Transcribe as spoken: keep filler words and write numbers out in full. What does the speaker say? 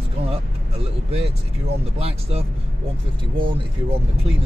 It's gone up a little bit. If you're on the black stuff, one fifty-one. If you're on the cleaner